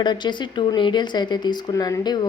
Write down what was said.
ఇక్కడ వచ్చేసి 2 నీడిల్స్ అయితే తీసుకున్నానండి.